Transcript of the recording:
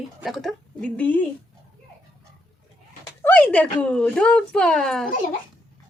দেখো তো দিদি, ওই দেখো দোপা। কোথায় যাবে?